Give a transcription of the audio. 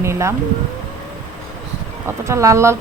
নিলাম। অতটা লাল লাল।